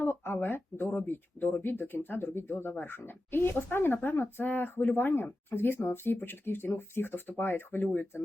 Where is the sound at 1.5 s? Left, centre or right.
Left.